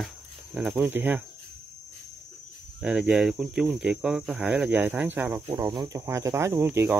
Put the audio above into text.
Đây là cô anh chị ha. Đây là về của chú anh chị có thể là vài tháng sau là bắt đầu nó cho hoa cho tái cho cô anh chị rồi.